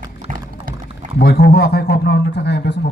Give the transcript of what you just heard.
बयखौबो आखाइ खबना हरनो थाखाय बे समाव।